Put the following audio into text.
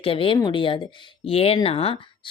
முடியாது. ஏன்னா.